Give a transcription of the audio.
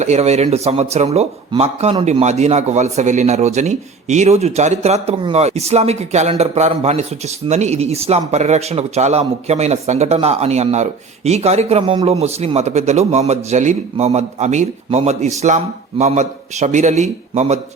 22 సంవత్సరంలో మక్కా నుండి మదీనాకు వలస వెళ్లిన రోజని, ఈ రోజు చారిత్రాత్మకంగా ఇస్లామిక్ క్యాలెండర్ ప్రారంభాన్ని సూచిస్తుందని, ఇది ఇస్లాం పరిరక్షణకు చాలా ముఖ్యమైన సంఘటన అని అన్నారు. ఈ కార్యక్రమంలో ముస్లిం మత పెద్దలు మొహమ్మద్ జలీల్, మొహమ్మద్ అమీర్, మొహమ్మద్ ఇస్లాం, మొహమ్మద్ షబీర్ అలీ, మొహమ్మద్